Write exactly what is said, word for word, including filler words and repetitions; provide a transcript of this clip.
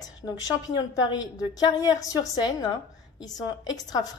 Donc champignons de Paris de Carrières-sur-Seine, hein. Ils sont extra frais.